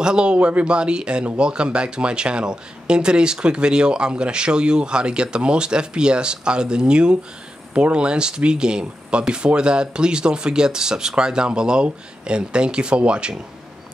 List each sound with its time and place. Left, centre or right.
0.0 s a man's voice: centre